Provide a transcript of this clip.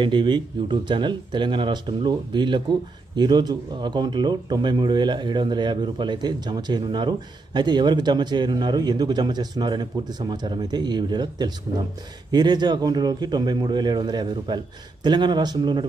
TV YouTube channel. Telangana రాష్ట్రంలో వీళ్లకు ఈరోజు అకౌంట్లో 93,750 రూపాయలు అయితే జమ చేయనున్నారు. అయితే ఎవరికి జమ చేయనున్నారు, ఎందుకు జమ చేస్తున్నారు అనే పూర్తి సమాచారం అయితే ఈ వీడియోలో తెలుసుకుందాం. ఈ రోజు అకౌంట్లోకి 93,750 రూపాయలు. తెలంగాణ రాష్ట్రంలో ఉన్నటువంటి